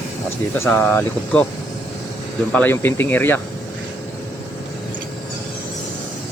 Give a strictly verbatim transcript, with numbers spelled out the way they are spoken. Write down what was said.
Tapos dito sa likod ko, doon pala yung painting area.